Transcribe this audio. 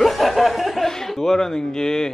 노화라는 게.